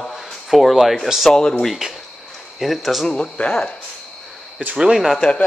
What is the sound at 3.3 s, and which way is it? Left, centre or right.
Speech, left.